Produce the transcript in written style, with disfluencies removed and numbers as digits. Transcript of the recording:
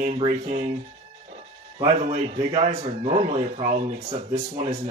Gamebreaking. By the way, big eyes are normally a problem, except this one is an